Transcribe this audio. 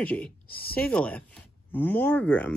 Sigilyph, Morgrem.